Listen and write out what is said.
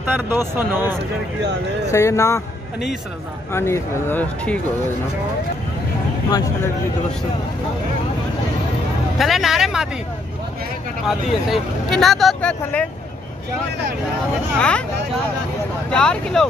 209। सही ना? अनीस रजा। अनीस रजा, ठीक हो गया जनाब। माशाअल्लाह जी दोस्तों। थले नारे मादी मादी है सही। कितना दुध है थले? हाँ 4 किलो।